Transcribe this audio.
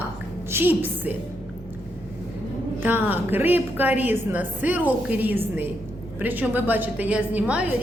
Чіпси. Так, рибка різна, сирок різний. Причому, ви бачите, я знімаю.